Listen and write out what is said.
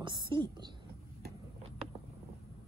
See.